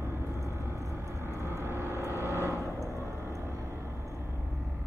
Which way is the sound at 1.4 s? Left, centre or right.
Right.